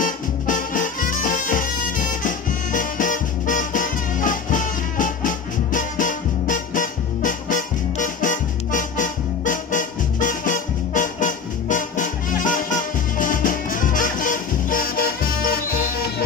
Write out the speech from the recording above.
(no speech)